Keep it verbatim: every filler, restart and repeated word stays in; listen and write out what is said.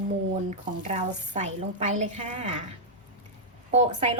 มูลของเราใส่ลงไปเลยค่ะ โปะใส่